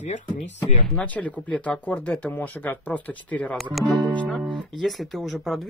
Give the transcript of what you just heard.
Вверх, вниз, вверх. В начале куплета аккорд D ты можешь играть просто 4 раза, как обычно. Если ты уже продвинулся,